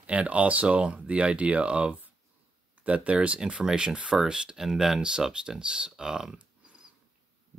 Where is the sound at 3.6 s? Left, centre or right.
Centre.